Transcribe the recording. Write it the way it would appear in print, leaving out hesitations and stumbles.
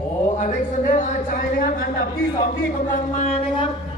อเล็กซานเดอร์อาชัยนะครับ อันดับที่ 2 ที่กำลังมานะครับ